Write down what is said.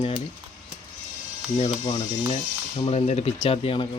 കഴിഞ്ഞാൽ പിന്നെ എളുപ്പമാണ്. പിന്നെ നമ്മളെന്തെങ്കിലും പിച്ചാത്തി കണക്ക്.